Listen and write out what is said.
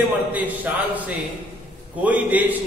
मरते शान से कोई देश।